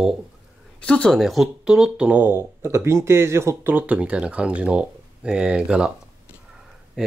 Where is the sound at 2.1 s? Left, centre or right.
Right.